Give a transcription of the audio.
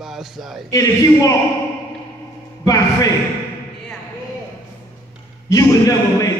By sight. And if you walk by faith, you will never make